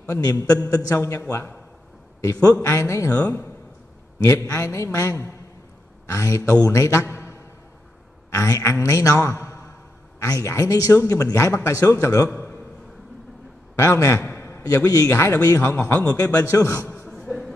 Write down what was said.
Có niềm tin, tin sâu nhân quả thì phước ai nấy hưởng, nghiệp ai nấy mang, ai tu nấy đắc, ai ăn nấy no, ai gãi nấy sướng, chứ mình gãi bắt tay sướng sao được, phải không nè? Bây giờ quý vị gãi là quý vị hỏi người cái bên sướng không?